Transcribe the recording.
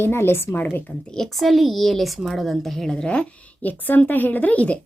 ಎನ less ಮಾಡಬೇಕಂತೆ. ಎಕ್ಸಲ್ಲಿ A less ಮಾಡೋದಂತ ಹೇಳಿದ್ರೆ, ಎಕ್ಸ್ ಅಂತ ಹೇಳಿದ್ರೆ ಇದೆ.